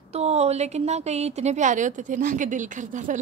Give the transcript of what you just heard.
तो लेकिन ना कई इतने प्यारे होते थे ना कि दिल करता था।